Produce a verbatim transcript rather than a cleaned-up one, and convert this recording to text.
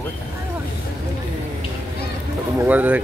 Como guarda.